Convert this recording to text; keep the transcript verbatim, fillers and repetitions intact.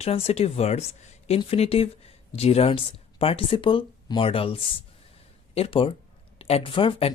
Intransitive verbs, infinitive, gerunds, participle, modals. এরপর adverb and.